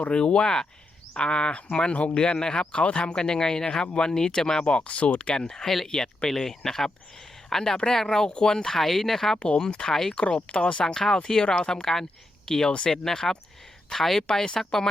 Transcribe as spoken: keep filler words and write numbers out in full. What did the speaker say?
หรือว่าอ่ามัน หก เดือนนะครับ เขาทำกันยังไงนะครับ วันนี้จะมาบอกสูตรกันให้ละเอียดไปเลยนะครับ อันดับแรกเราควรไถนะครับ ผมไถกลบตอซังข้าวที่เราทำการเกี่ยวเสร็จนะครับ ไถไปสักประมาณ